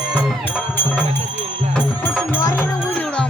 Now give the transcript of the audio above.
பிடிச்சி நுரையெல்லாம் ஊதி விடுவான்.